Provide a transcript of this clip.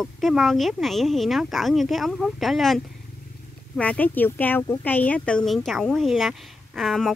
Cái bo ghép này thì nó cỡ như cái ống hút trở lên. Và cái chiều cao của cây từ miệng chậu thì là 1.